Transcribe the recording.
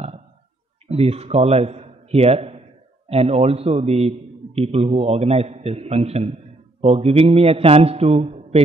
the scholars here and also the people who organized this function for giving me a chance to pay